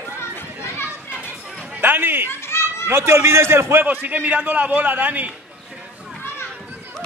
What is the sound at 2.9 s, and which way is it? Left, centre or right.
Speech, right.